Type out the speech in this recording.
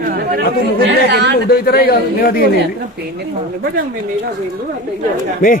අතු මොකුත් නෑ, කෙලින්ම උඩ විතරයි මේවා තියෙන්නේ. මේ.